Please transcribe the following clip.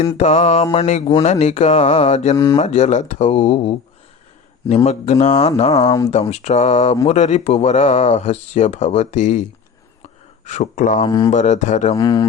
చింతామణిగుణనికా జన్మజలధౌ నిమగ్నానాం దంష్ట్రా మురరిపువరాహస్య భవతి. శుక్లాంబరధరం.